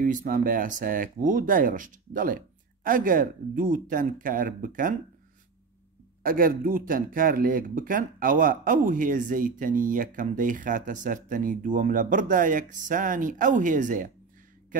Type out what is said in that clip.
پێویستمان بە یاسایەک بوو دایڕشت. دەڵێ ئەگەر دوو تەن کار بکەن، ئەگەر دوو تەن کار لە یەک بکەن، ئەوە ئەو هێزەی تەنی یەکەم دەیخاتە سەر تەنی دووەم لە بڕدا یەکسانی ئەو هێزەیە کە.